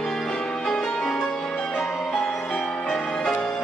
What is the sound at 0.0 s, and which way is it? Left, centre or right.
Music, centre.